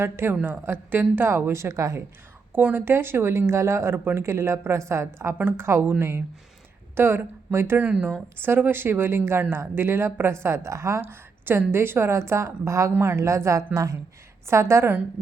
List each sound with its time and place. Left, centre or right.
0.0 s speech: right
2.5 s speech: right
7.8 s speech: centre
8.4 s a woman's voice: right
14.4 s speech: right